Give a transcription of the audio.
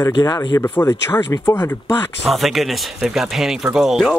Better get out of here before they charge me 400 bucks. Oh, thank goodness. They've got panning for gold. No